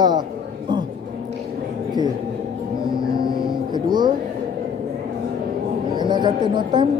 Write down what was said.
Okey. Kedua, nak kata no time.